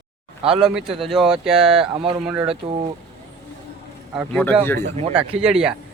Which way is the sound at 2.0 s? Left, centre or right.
Right.